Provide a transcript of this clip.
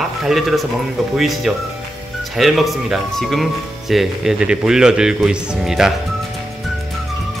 막 달려들어서 먹는 거 보이시죠? 잘 먹습니다. 지금 이제 얘들이 몰려들고 있습니다.